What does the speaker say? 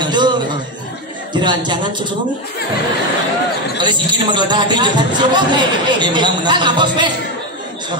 Itu jero ancangan suksma. Ada siki nama geledah ada. Apa? Menang, menang. Kan apa, Pes?